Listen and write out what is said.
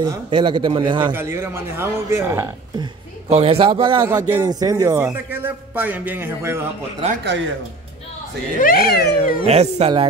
Es la que te manejas. Este calibre manejamos, viejo. Con esa apaga cualquier incendio. Necesita que le paguen bien ese juego a potranca, viejo. Sí. Esa la.